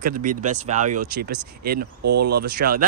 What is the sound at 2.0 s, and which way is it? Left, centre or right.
Speech, right.